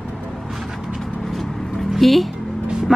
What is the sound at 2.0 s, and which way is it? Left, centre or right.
Speech, centre.